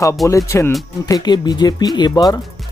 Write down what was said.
বলেছেন থেকে বিজেপি এবার।